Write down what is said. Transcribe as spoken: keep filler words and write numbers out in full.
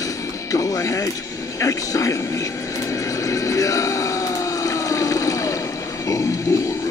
Go ahead, exile me. No!